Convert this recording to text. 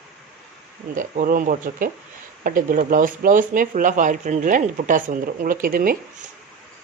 இந்த உருவம் போட்டிருக்கு. பட் இதோட ப்ளவுஸுமே ஃபுல்லாக ஃபாயில் பிரிண்டில் இந்த புட்டாஸ் வந்துடும் உங்களுக்கு. இதுவுமே.